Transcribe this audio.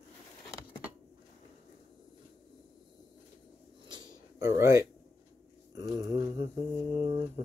All right.